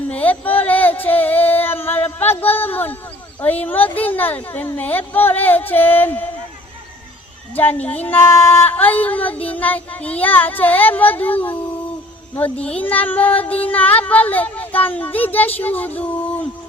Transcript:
প্রেমে পড়েছে আমার পাগল মন, ওই মদিনার প্রেমে পড়েছে। জানি না ওই মদিনায় কি আছে মধু, মদিনা মদিনা বলে কান্দি যে শুধু।